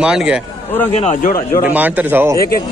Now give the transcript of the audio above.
Demand क्या है? और ना जोड़ा जोड़ा। डिमांड तो दसाओ। एक एक।